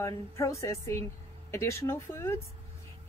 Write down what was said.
On processing additional foods.